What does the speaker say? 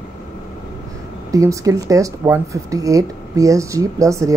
Team skill test 158, PSG plus Real.